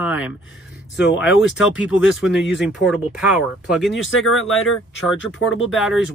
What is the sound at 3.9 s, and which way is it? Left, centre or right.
Speech, left.